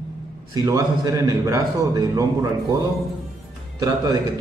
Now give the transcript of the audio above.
Si lo vas a hacer en el brazo, del hombro al codo, trata de que